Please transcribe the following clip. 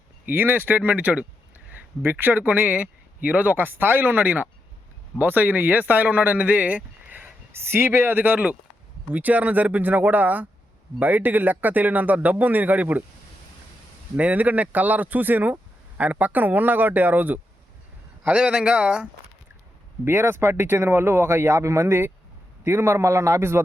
ఈయనే స్టేట్మెంట్ ఇచ్చాడు. భిక్ష అడుక్కొని ఈరోజు ఒక స్థాయిలో ఉన్నాడు ఈయన. బహుశా ఈయన ఏ స్థాయిలో ఉన్నాడు అనేది సిబిఐ అధికారులు విచారణ జరిపించినా కూడా బయటికి లెక్క తెలియనంత డబ్బు ఉంది దీని కాడ ఇప్పుడు. నేను ఎందుకంటే నేను కళ్ళారా చూసాను, ఆయన పక్కన ఉన్నా కాబట్టి ఆ రోజు. అదేవిధంగా బీఆర్ఎస్ పార్టీకి చెందిన వాళ్ళు ఒక 50 మంది తీన్మార్ మల్లన్న ఆఫీస్ వద్ద.